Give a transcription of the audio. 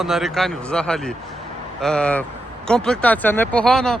Нарікань взагалі. Комплектація непогана.